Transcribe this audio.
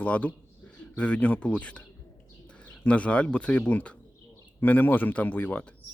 Владу, ви від нього получите. На жаль, бо це є бунт. Ми не можемо там воювати.